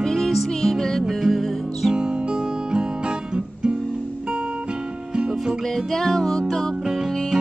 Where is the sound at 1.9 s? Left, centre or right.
Right.